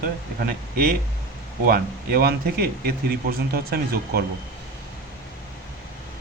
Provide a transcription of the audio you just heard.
এখানে A1 থেকে A3 পর্যন্ত হচ্ছে আমি যোগ করব।